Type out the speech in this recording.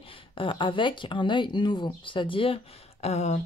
avec un œil nouveau, c'est-à-dire